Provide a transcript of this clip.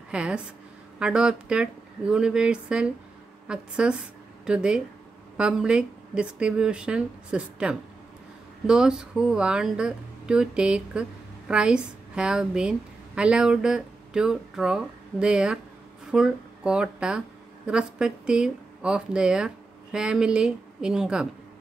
Has adopted universal access to the public distribution system. Those who want to take rice have been allowed to draw their full quota irrespective of their family income.